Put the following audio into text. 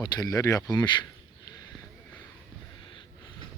Oteller yapılmış.